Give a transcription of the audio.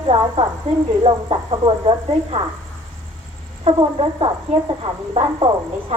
ร้อยก่อนขึ้นหรือลงจากขบวนรถด้วยค่ะ ขบวนรถจอดเทียบสถานีบ้านโป่งในช